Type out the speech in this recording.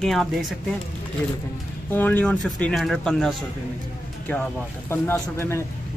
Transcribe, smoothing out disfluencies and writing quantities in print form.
आप देख सकते हैं, ये देखें ओनली ऑन 1500, 1500 रुपये में। क्या बात है, 1500 रुपये में।